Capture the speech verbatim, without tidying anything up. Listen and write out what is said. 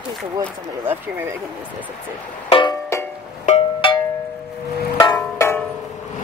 Piece of wood somebody left here. Maybe I can use this. Let's see.